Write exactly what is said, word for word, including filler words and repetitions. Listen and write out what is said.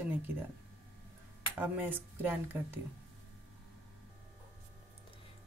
चने की दाल। अब मैं इसको ग्राइंड करती हूँ।